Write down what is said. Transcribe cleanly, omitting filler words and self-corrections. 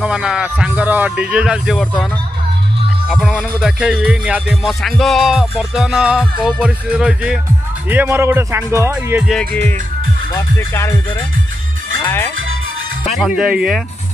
ମାନେ ସାଙ୍ଗର ଡିଜେ ଚାଲିଛି ବର୍ତ୍ତମାନ, ଆପଣମାନଙ୍କୁ ଦେଖେଇବି ନିହାତି। ମୋ ସାଙ୍ଗ ବର୍ତ୍ତମାନ କେଉଁ ପରିସ୍ଥିତି ରହିଛି। ଇଏ ମୋର ଗୋଟେ ସାଙ୍ଗ, ଇଏ ଯିଏକି ବସିଛି କାର ଭିତରେ। ହାଏ ସଞ୍ଜୟ ଇଏ।